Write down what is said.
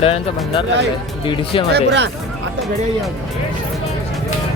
घड्याळांचा भंडार लागलाय 150 मध्ये. आता घड्याळ.